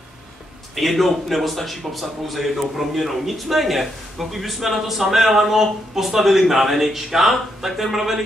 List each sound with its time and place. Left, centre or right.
0.7 s speech: centre